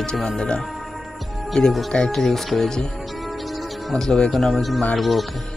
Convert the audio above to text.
বান্দাটা। এই দেখো ক্যারেক্টার ইউজ করেছি, মতলব এখন আমি মারবো ওকে।